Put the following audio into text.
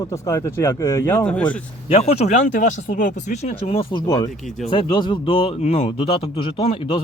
Таскаєте чи як? Я вам Ні, та ви говорю. Я хочу глянути ваше службове посвідчення, чи воно службове. Давайте якийсь діалог. Це дозвіл до, ну, додаток до жетона і дозвіл.